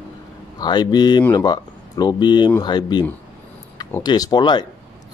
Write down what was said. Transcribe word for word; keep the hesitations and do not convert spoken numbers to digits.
High beam, nampak? Low beam, high beam. Okey, spotlight.